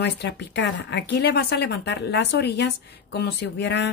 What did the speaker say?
Nuestra picada. Aquí le vas a levantar las orillas como si hubiera.